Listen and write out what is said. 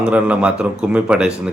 రన్లో మాత్రం కుమ్మి పడేసింది.